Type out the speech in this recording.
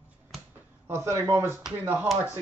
Authentic moments between the Hawks.